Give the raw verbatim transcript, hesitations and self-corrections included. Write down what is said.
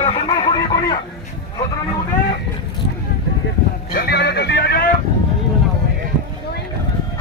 सुनना सुनिए कोनिया सोचना नहीं उदय, जल्दी आ जाओ, जल्दी आ जाओ।